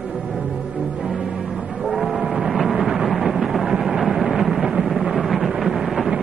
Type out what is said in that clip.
(no speech)